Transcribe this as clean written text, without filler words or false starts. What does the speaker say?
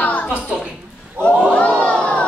В восторге.